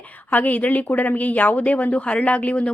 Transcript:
ಹಾಗೆ ಇದರಲ್ಲಿ ಕೂಡ ನಮಗೆ ಯಾವುದೇ ಒಂದು ಹರಳಾಗ್ಲಿ, ಒಂದು.